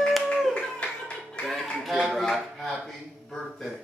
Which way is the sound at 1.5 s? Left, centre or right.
Centre.